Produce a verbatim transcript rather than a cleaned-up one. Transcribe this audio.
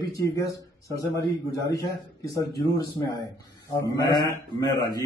Chief guest sir से हमारी गुजारिश है कि सर जरूर इसमें आए। और मैं मैं राजीव।